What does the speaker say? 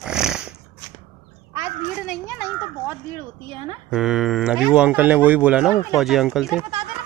आज भीड़ नहीं है, नहीं तो बहुत भीड़ होती है ना। अभी वो अंकल ने वही बोला ना, वो फौजी अंकल थे।